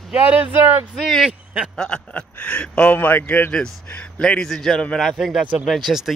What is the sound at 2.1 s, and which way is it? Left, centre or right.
Speech, left.